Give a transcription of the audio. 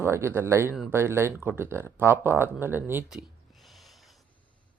Line by line ಕೊಟ್ಟಿದ್ದಾರೆ. ಪಾಪ ಆದಮೇಲೆ ನೀತಿ.